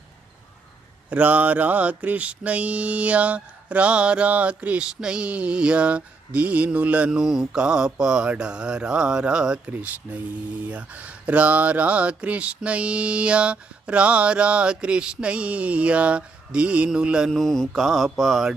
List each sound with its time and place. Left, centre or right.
1.1 s mantra: right
9.6 s mantra: right
17.3 s mantra: centre